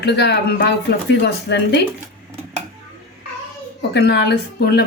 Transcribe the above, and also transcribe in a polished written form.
బాగా ఫ్లఫీగా వస్తుందండి. ఒక 4 స్పూన్ల.